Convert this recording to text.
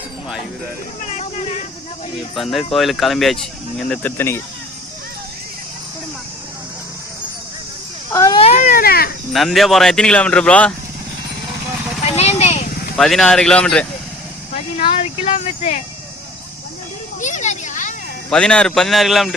இப்போ வந்து கோயிலுக்கு கிளம்பியாச்சு. இங்கேருந்து திருத்தணிக்கு நந்தே போகிறோம். எத்தனை kilometre bro? 12. 16 kilometre. 16 kilometre. 16 kilometre.